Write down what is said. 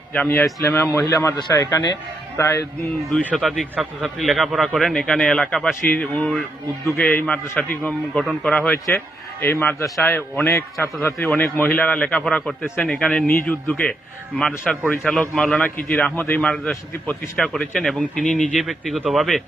জামিয়া ইসলামিয়া মহিলা মাদ্রাসা, এখানে প্রায় 2 শতাধিক ছাত্রছাত্রী লেখাপড়া করেন। এখানে এলাকাবাসীর উদ্যোগে এই মাদ্রাসাটি গঠন করা হয়েছে। এই মাদ্রাসায় অনেক ছাত্রছাত্রী, অনেক মহিলারা লেখাপড়া করতেছেন। এখানে নিজ উদ্যোগে মাদ্রাসার পরিচালক মাওলানা খিজির আহমদ এই মাদ্রাসাটি প্রতিষ্ঠা করেছেন এবং তিনি নিজে ব্যক্তিগতভাবে।